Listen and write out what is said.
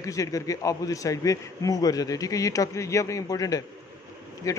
करके opposite side पे move कर जाते हैं, ठीक है। ये ट्रक ये अपनी इंपॉर्टेंट है। ये।